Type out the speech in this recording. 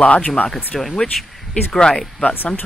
Larger market's doing, which is great, but sometimes.